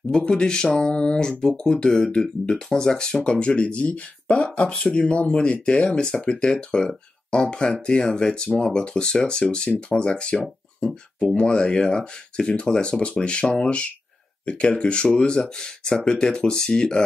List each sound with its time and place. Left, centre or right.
0.1 s speech: centre